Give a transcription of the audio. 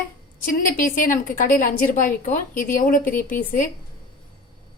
சின்ன பீஸே நமக்கு கடையில் 5 ரூபாய் விற்கும். இது எவ்வளோ பெரிய பீஸு.